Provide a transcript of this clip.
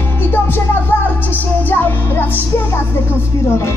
I dobrze na warcie siedział, raz szpiega zdekonspirował.